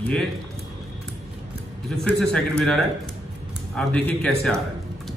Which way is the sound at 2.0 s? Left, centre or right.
Centre.